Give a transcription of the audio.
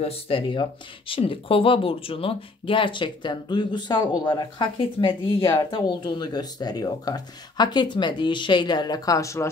Gösteriyor. Şimdi Kova burcunun gerçekten duygusal olarak hak etmediği yerde olduğunu gösteriyor kart. Hak etmediği şeylerle karşılaşıyor.